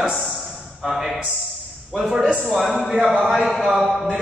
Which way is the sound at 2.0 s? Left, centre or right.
Centre.